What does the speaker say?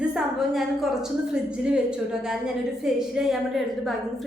ഇത് സംഭവം ഞാൻ കുറച്ചൊന്ന് ഫ്രിഡ്ജിൽ വെച്ചു കേട്ടോ. കാരണം ഞാനൊരു ഫേഷ്യൽ ചെയ്യാൻ വേണ്ടി എടുത്തിട്ട് ബാക്കി.